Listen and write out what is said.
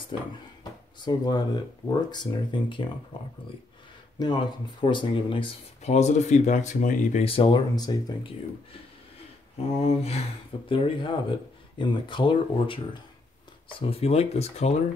Thing. So glad it works and everything came out properly. Now I can, of course, I can give a nice positive feedback to my eBay seller and say thank you. But there you have it in the color Orchard. So if you like this color,